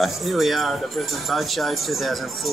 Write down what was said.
Here we are at the Brisbane Boat Show 2014.